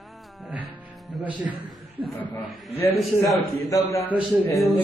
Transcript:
No właśnie. Aha. Wielkie całki, dobra. To się